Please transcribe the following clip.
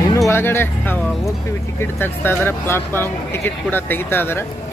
ಇನ್ನು ಒಳಗಡೆ ಹೋಗ್ತೀವಿ, ಟಿಕೆಟ್ ತೆಗಿಸ್ತಾ ಇದ್ದಾರೆ, ಪ್ಲಾಟ್ಫಾರ್ಮ್ ಟಿಕೆಟ್ ಕೂಡ ತೆಗಿತಾ ಇದ್ದಾರೆ.